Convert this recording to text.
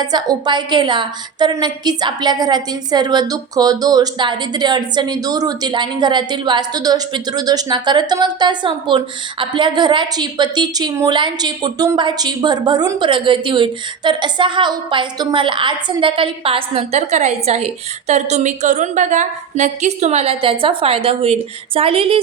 उपाय केला तर नक्कीच आपल्या घरातील सर्व दुःख, दोष, दारिद्र्य, अडचणी दूर होतील आणि घरातील वास्तुदोष, पितृदोष, नकारात्मकता संपून आपल्या घराची, पतीची, मुलांची, कुटुंबाची भरभरून प्रगती होईल. तर असा हा उपाय तुम्हाला आज संध्याकाळी 5 नंतर करायचा आहे. तर तुम्ही करून बघा, नक्कीच तुम्हाला त्याचा फायदा होईल. झालेली.